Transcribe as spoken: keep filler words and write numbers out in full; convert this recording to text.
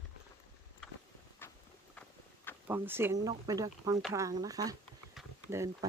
ฟังเสียงนกไปด้วยพลางๆนะคะ เดินไป